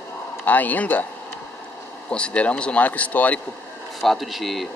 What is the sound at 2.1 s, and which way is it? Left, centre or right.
Speech, centre.